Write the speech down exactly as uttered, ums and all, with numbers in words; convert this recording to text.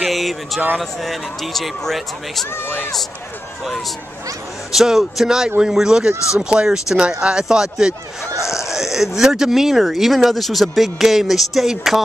Gabe and Jonathan and D J Britt to make some plays. Plays. So tonight, when we look at some players tonight, I thought that uh, their demeanor, even though this was a big game, they stayed calm.